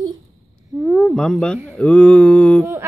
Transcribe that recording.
Ooh, Mamba. Ooh.